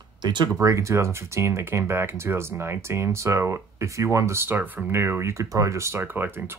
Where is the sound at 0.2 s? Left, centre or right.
Right.